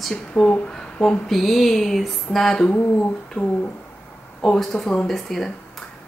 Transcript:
Tipo One Piece, Naruto, ou estou falando besteira?